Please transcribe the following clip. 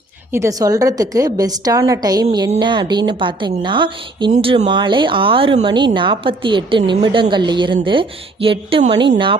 இதை சொல்கிறதுக்கு பெஸ்ட்டான டைம் என்ன அப்படின்னு பார்த்தீங்கன்னா, இன்று மாலை 6:48 இருந்து 8 மணி.